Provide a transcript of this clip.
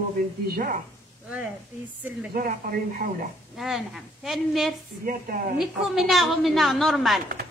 Déjà. Wah, yesselmek. Ẓriɣ aql-i mḥawla. Nɛam. Tanemmirt. Nekk umneɣ, umneɣ, normal.